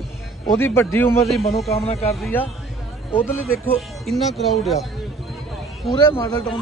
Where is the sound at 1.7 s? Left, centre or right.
Left.